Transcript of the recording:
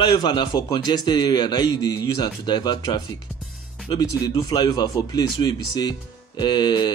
Flyover na for congested area na you dey use am to divert traffic. No be to dey do flyover for place wey e be say.